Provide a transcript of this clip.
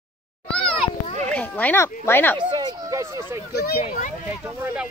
Okay, line up, line up. You guys need to say good game, okay? Don't worry about.